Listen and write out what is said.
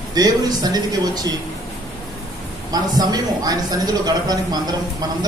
దేవుని సన్నిధికి వచ్చి మన సమయం ఆయన సన్నిధిలో గడపడానికి మనందరం.